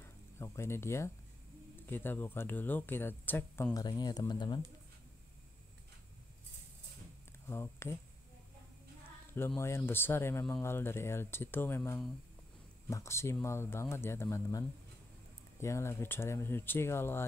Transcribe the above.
Oke, ini dia. Kita buka dulu, kita cek pengeringnya ya teman-teman. Oke, lumayan besar ya memang kalau dari LG itu memang maksimal banget ya teman-teman. Yang lagi cari mesin cuci kalau